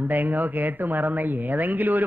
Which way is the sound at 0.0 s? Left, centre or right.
Right.